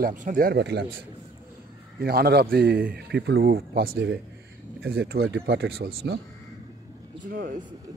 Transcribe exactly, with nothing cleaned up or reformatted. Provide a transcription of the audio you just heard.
Lamps, no? They are butter lamps. In honor of the people who passed away, as it were departed souls, no? You know, if.